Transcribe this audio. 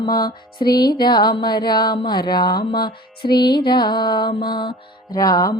Srirama Rama Rama Srirama Rama.